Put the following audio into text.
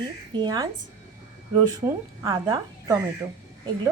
পেঁয়াজ, রসুন, আদা, টমেটো এগুলো।